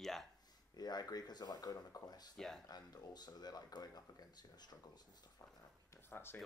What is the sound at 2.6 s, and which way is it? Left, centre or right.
Speech, left.